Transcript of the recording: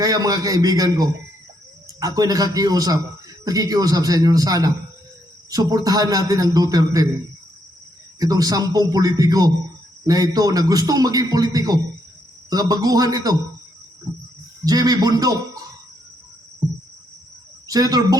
Kaya mga kaibigan ko, ako'y nakikiusap sa inyo na sana suportahan natin ang Duterte. Itong 10 politiko na ito na gustong maging politiko, mga baguhan ito. Jimmy Bondoc, Senator Bong.